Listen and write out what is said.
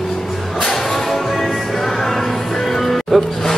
Oops.